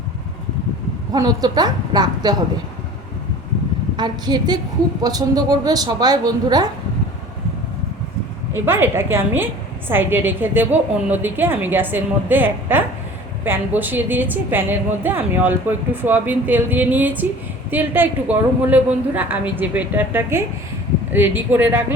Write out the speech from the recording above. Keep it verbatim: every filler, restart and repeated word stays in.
ঘনত্বটা রাখতে হবে। আর খেতে খুব পছন্দ করবে সবাই বন্ধুরা। এবার এটাকে আমি সাইডে রেখে দেব। অন্যদিকে আমি গ্যাসের মধ্যে একটা প্যান বসিয়ে দিয়েছি। প্যানের মধ্যে আমি অল্প একটু সয়াবিন তেল দিয়ে নিয়েছি। তেলটা একটু গরম হলে বন্ধুরা আমি যে বেটারটাকে রেডি করে রাখলাম।